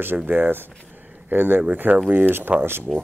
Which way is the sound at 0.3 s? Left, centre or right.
Right.